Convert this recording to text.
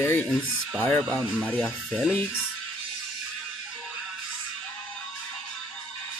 Very inspired by Maria Felix.